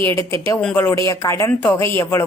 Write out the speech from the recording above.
எடுத்துட்டு உங்களுடைய கடன் தொகை எவ்வளவு?